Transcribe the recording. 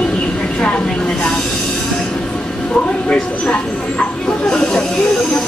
Thank you for traveling with us. Questa. 足元にご注意ください。